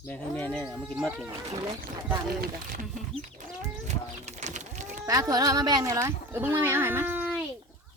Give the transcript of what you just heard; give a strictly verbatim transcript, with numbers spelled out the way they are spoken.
แม่ให้แม่แน่เอามากินมัดเลย นี่เลยตามเลยจ้ะ ไปเอาถั่วหน่อยมาแบ่งหน่อยร้อยเออเบิ่งมาแม่เอาให้มา